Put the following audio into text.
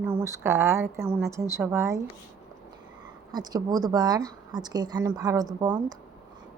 নমস্কার, কেমন আছেন সবাই? আজকে বুধবার, আজকে এখানে ভারত বন্ধ।